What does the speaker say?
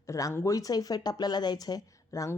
रांगोळीचा effect आपल्याला द्यायचा आहे.